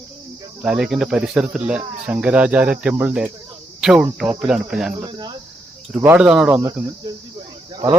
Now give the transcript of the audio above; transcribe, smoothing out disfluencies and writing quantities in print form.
ലാലേക്കിന്റെ പരിസരത്തുള്ള ശങ്കരാചാര്യ ടെമ്പിളിന്റെ ഏറ്റവും ടോപ്പിലാണ് ഇപ്പം ഞാനുള്ളത്. ഒരുപാട് തവണ അവിടെ വന്നിരിക്കുന്നത്. പല.